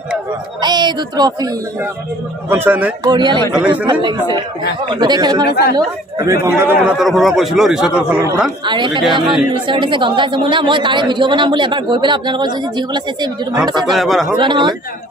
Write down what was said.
এইটো ট্ৰফি। চাই নাই? বঢ়িয়া লাগিছে, খুব ভাল লাগিছে। গোটেই খেলখন চালো। আমি গংগা যমুনাৰ তৰফৰ পৰা কৈছিলো, ৰিচৰ্টৰ ফালৰ পৰা। আৰু এইফালে এখন ৰিচৰ্ট আছে গংগা যমুনা। মই তাৰে ভিডিঅ' বনাম বুলি এবাৰ গৈ পেলাই আপোনালোকৰ যদি যিসকলে চাইছে ভিডিঅ'টো মনত আছে, তাতে এবাৰ আহক। যোৱা নহয়।